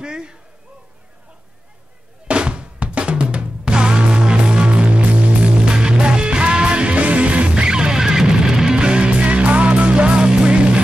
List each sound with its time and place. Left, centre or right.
0.0 s speech: right
2.2 s drum: right
5.7 s music: right